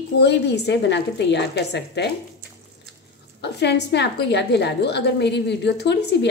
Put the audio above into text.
कोई भी इसे बना के तैयार कर सकता है। और फ्रेंड्स, मैं आपको याद दिला दूं, अगर मेरी वीडियो थोड़ी सी भी